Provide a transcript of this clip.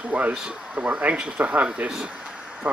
They were anxious to have this for